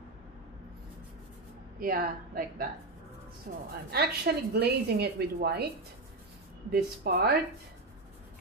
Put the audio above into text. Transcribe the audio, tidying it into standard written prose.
Yeah, like that. So I'm actually glazing it with white, this part.